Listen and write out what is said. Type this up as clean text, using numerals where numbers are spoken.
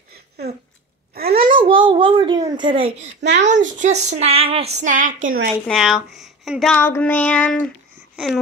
I don't know what we're doing today. Mountain's just snacking right now. And Dogman and